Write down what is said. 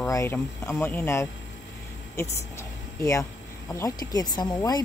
Auratum. I'm letting you know. It's, yeah. I'd like to give some away,